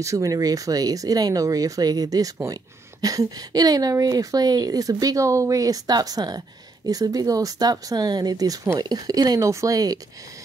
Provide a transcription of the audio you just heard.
Too many red flags. It ain't no red flag at this point. It ain't no red flag. It's a big old red stop sign. It's a big old stop sign at this point. It ain't no flag.